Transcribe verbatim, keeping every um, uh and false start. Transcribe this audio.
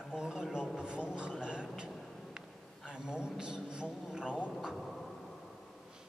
Oren lopen vol geluid, haar mond vol rook.